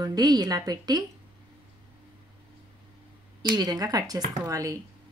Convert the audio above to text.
ఇలా పెట్టి ఈ విధంగా కట్ చేసుకోవాలి.